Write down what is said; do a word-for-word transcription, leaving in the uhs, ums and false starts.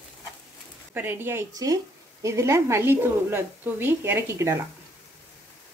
இப்போ ரெடி ஆயிடுச்சு. இதில் மல்லித்தூளை தூவி இறக்கிக்கிடலாம்.